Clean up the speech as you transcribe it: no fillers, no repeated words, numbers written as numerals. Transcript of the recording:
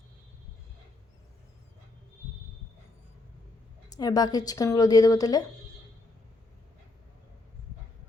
এর বাকি চিকেনগুলো দিয়ে দেবো তেলে।